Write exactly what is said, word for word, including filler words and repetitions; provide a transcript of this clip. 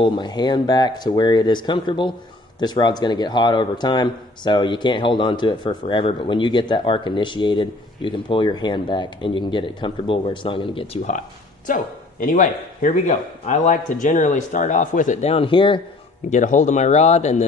Pull my hand back to where it is comfortable. This rod's gonna get hot over time, so you can't hold on to it for forever, but when you get that arc initiated, you can pull your hand back and you can get it comfortable where it's not gonna get too hot. So anyway, here we go. I like to generally start off with it down here and get a hold of my rod and then